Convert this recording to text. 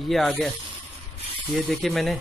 ये आ गया, ये देखिए मैंने।